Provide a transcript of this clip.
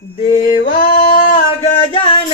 Deva Gajanan.